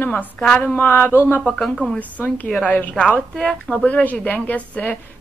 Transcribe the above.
Maskavimą, pilną pakankamai sunkiai yra išgauti, labai gražiai dengiasi.